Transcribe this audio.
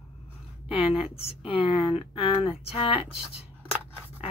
And it's in unattached. I